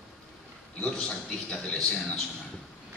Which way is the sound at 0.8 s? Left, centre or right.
Centre.